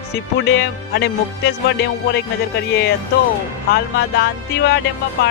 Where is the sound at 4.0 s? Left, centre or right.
Left.